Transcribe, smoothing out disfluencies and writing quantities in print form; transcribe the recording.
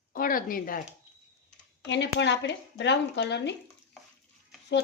અડદની દાળ, એને પણ આપણે બ્રાઉન કલરની.